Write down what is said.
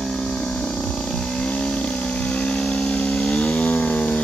(no speech)